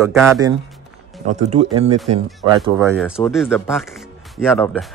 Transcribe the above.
Your garden or to do anything right over here. So this is the backyard of the